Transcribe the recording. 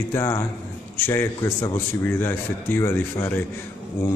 C'è questa possibilità effettiva di fare un